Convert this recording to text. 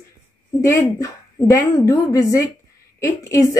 Then do visit. It is